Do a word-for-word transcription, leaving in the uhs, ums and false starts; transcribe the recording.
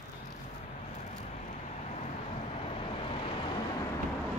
(no speech)